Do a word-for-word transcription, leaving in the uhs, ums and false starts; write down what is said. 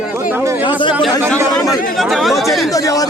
કચેરી તો જવા.